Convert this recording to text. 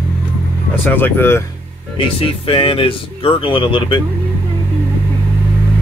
That sounds like the AC fan is gurgling a little bit.